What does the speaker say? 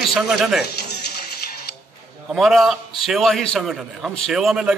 संगठन है हमारा, सेवा ही संगठन है। हम सेवा में लगे।